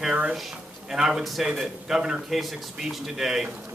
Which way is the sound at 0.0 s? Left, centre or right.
Centre.